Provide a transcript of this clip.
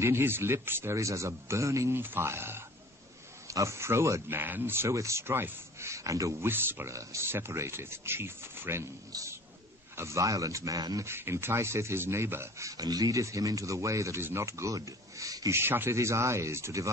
In his lips there is as a burning fire. A froward man soweth strife, and a whisperer separateth chief friends. A violent man enticeth his neighbour, and leadeth him into the way that is not good. He shutteth his eyes to devise.